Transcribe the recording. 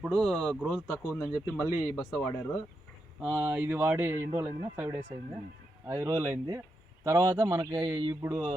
ఇప్పుడు గ్రోత్ తక్కువ ఉందని చెప్పి మళ్ళీ ఈ బస్తా వాడారు. ఇది వాడి ఎన్ని రోజులు అయింది? 5 డేస్ అయింది, 5 రోజులు అయింది. తర్వాత మనకి ఇప్పుడు.